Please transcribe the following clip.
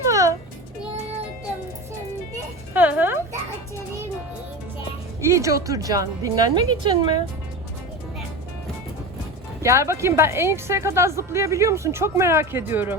Mı? Yoruldum şimdi. Hı. De oturayım iyice. İyice oturacaksın. Dinlenmek için mi? Gel bakayım, ben en yükseğe kadar zıplayabiliyor musun? Çok merak ediyorum.